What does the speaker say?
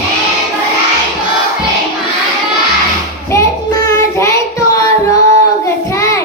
પેટમાં જાય તો રોગ થાય.